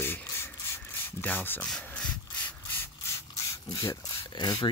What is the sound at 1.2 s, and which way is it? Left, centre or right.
Speech, left.